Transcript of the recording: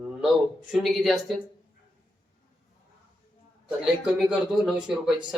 9 शून्य किती असते? त्यातले एक कमी करतो, 900 रुपयाची.